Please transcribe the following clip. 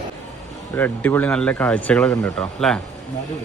ഒരു അടിപൊളി നല്ല കാഴ്ചകളൊക്കെ ഉണ്ട് കേട്ടോ, അല്ലേ?